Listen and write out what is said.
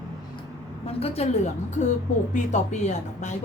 มันก็จะเหลืองคือปลูกปีต่อปีอะดอกไม้